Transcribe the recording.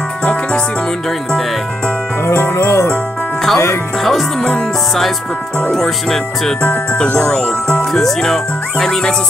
How can you see the moon during the day? I don't know. How is the moon size proportionate to the world? Because, you know, I mean, it's a